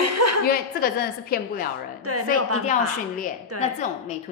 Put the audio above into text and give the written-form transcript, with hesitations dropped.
因为这个真的是骗不了人，所以一定要训练。那这种美图。